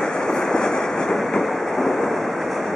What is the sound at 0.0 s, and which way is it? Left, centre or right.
Train, centre.